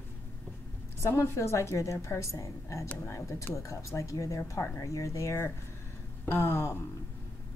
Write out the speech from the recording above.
Someone feels like you're their person, Gemini, with the Two of Cups. Like you're their partner. You're their,